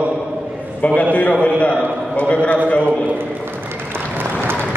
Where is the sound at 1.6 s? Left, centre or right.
Left.